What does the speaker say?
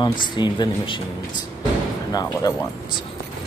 Non-Steam vending machines are not what I want.